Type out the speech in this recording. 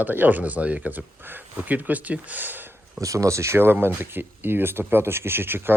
Я вже не знаю, яка це по кількості. Ось у нас ще елементики і 105 ще чекають.